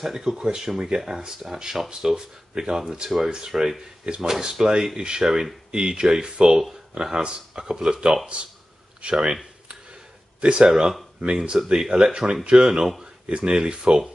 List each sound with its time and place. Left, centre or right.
0.0 s speech: centre
9.0 s speech: right
11.1 s speech: right
11.5 s speech: centre
13.0 s a sound: centre
13.5 s speech: right